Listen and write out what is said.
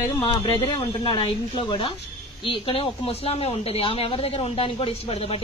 మా బ్రదరే ఉంటున్నాడు ఆ ఇంట్లో కూడా. ఇక్కడే ఒక ముసలామే ఉంటది, ఆమె ఎవరి దగ్గర ఉండడానికి కూడా ఇష్టపడదు. బట్.